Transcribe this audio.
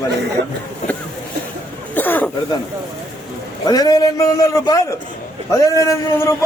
పెడతాను. 15,800 రూపాయలు, 15,800 రూపాయలు.